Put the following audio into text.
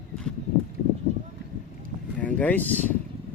Ayan guys.